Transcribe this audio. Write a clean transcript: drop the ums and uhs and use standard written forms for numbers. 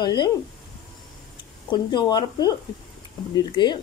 வந்து கொஞ்சம் உரப்பு அப்படி இருக்குது.